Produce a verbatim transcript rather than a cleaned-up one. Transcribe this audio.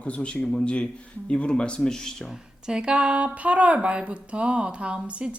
그 소식이 뭔지 입으로 말씀해 주시죠. 제가 팔월 말부터 다음 시즌.